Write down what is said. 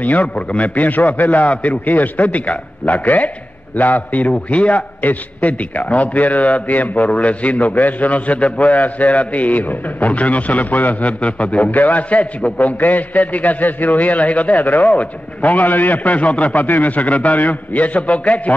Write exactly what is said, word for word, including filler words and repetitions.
Señor, porque me pienso hacer la cirugía estética. ¿La qué? La cirugía estética. No pierda tiempo, Rulecindo, que eso no se te puede hacer a ti, hijo. ¿Por qué no se le puede hacer Tres Patines? ¿Por qué va a ser, chico? ¿Con qué estética hacer cirugía en la jicotea? ¿Tú eres bobo, chico? Póngale diez pesos a Tres Patines, secretario. ¿Y eso por qué, chico?